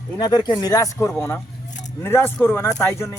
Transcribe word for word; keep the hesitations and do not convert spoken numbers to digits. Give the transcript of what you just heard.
এনাদেরকে নিরাশ করব না, নিরাশ করবো না, তাই জন্য।